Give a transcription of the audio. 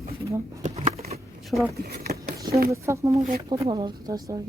Şuradan çorap. Şöyle saklama kapları var arkadaşlar.